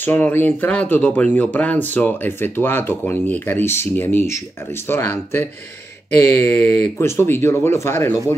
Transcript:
Sono rientrato dopo il mio pranzo effettuato con i miei carissimi amici al ristorante e questo video lo voglio fare,